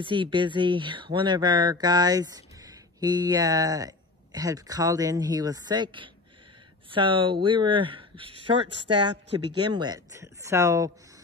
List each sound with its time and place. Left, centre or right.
0.0 s speech: right
9.1 s speech: right
9.6 s speech: centre